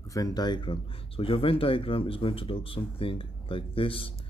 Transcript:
Venn diagram. So your Venn diagram is going to look something like this.